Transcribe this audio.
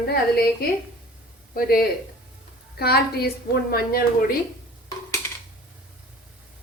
അതിലേക്ക് ഒരു 1/4 ടീസ്പൂൺ മഞ്ഞൾ പൊടി.